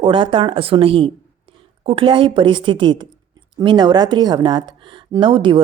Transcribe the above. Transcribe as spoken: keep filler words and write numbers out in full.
ओढाताण असूनही कुठल्याही परिस्थितीत मी नवरात्री हवनात नऊ दिवस.